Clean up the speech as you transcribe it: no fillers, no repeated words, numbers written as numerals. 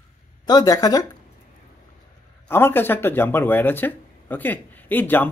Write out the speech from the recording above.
তাহলে দেখা যাক, আমার কাছে একটা জাম্পার ওয়্যার আছে। ওকে, এই জাম্পার